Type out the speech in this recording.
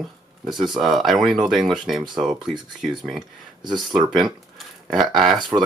This is, I only know the English name, so please excuse me. This is Slurpent. I asked for the